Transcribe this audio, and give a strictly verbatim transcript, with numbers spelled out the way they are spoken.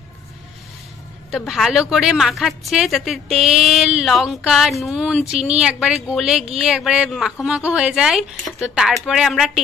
তো ভালো করে মাখাচ্ছে যাতে তেল, লঙ্কা, নুন, চিনি একবারে গলে গিয়ে একবারে মাখো মাখো হয়ে যায়। তো তারপরে আমরা।